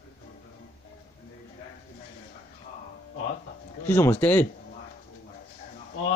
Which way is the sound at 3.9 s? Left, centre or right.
Centre.